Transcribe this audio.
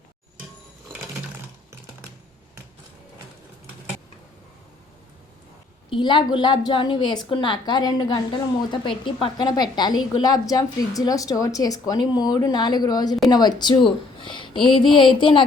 ఇలా గులాబ్ జామ్ని వేసుకున్నాక 2 గంటలు మూత పెట్టి పక్కన పెట్టాలి. గులాబ్ జామ్ ఫ్రిడ్జ్లో స్టోర్ చేసుకొని 3-4 రోజులు తినవచ్చు. ఇది అయితే నాకు.